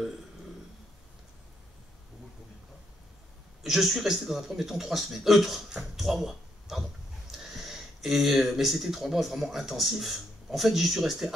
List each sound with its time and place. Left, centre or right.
3.6 s a man's voice: centre